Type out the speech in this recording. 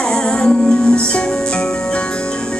Hands.